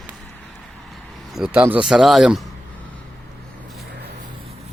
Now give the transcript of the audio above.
І там за сараєм.